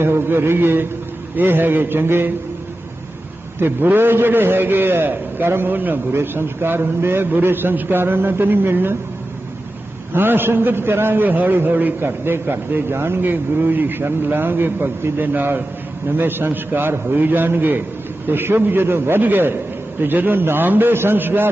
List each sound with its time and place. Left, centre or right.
0.0 s a man's voice: right
3.6 s a man's voice: right
10.1 s a man's voice: right